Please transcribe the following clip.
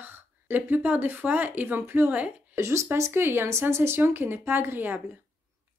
La plupart des fois, ils vont pleurer juste parce qu'il y a une sensation qui n'est pas agréable.